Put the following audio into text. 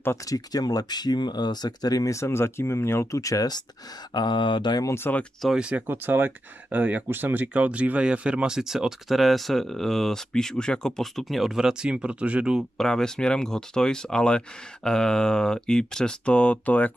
Patří k těm lepším, se kterými jsem zatím měl tu čest. A Diamond Select Toys jako celek, jak už jsem říkal dříve, je firma sice, od které se spíš už jako postupně odvracím, protože jdu právě směrem k Hot Toys, ale i přesto to, jak